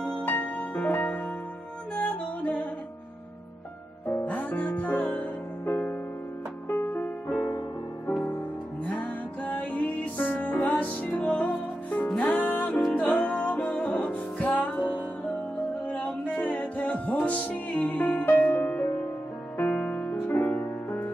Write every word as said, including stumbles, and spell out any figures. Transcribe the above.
なのねあなた。長い素足を何度も絡めてほしい。